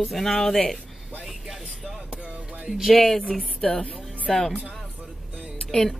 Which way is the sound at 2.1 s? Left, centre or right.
Right.